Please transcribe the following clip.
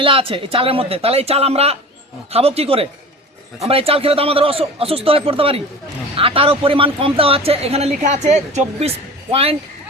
আছে এই চালের মধ্যে, তাহলে এই চাল আমরা খাবো কি করে? আমরা এই চাল খেলে তো আমাদের অসুস্থ হয়ে পড়তে পারি। আটারও পরিমাণ কম দেওয়া হচ্ছে, এখানে লেখা আছে 24.